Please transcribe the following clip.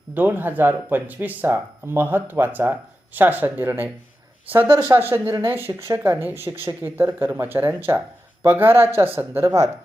2025चा महत्त्वाचा शासन निर्णय. सदर शासन निर्णय शिक्षक आणि शिक्षकेतर कर्मचाऱ्यांच्या पगाराच्या संदर्भात.